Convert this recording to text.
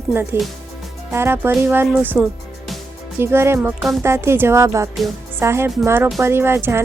નથી. તારા પરિવારનું શું? જીગરે મક્કમતાથી જવાબ આપ્યો, "સાહેબ, મારો પરિવાર જાને.